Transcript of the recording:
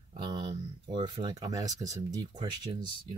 Or if like I'm asking some deep questions, you